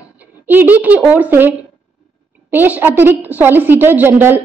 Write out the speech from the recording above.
ED की ओर से पेश अतिरिक्त सॉलिसिटर जनरल